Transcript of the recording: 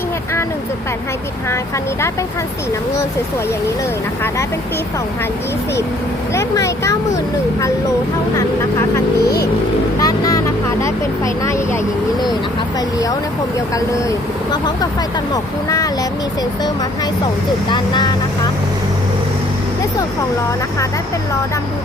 HR 1.8 Hybrid High คันนี้ได้เป็นคันสีน้ำเงินสวยๆ อย่างนี้เลยนะคะ ได้เป็นปี 2020 เลขไมล์91,000 โลเท่านั้นนะคะ คันนี้ด้านหน้านะคะได้เป็นไฟหน้าใหญ่ๆ อย่างนี้เลยนะคะ ไฟเลี้ยวในโคมเดียวกันเลย มาพร้อมกับไฟตัดหมอกคู่หน้า และมีเซ็นเซอร์มาให้ 2 จุดด้านหน้านะคะ ในส่วนของล้อนะคะ ได้เป็นล้อดำ